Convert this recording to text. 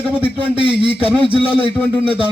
లేకపోతే ఇటువంటి ఈ కర్నూలు జిల్లాలో ఇటువంటి ఉన్న.